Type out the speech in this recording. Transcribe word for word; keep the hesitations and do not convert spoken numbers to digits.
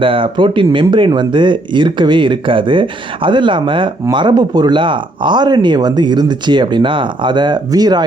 Protein membrane வந்து இருக்கவே இருக்காது. அது இல்லாமல் மரபு பொருளாக ஆர்என்ஏ வந்து இருந்துச்சு அப்படின்னா அதை வீராய்டு.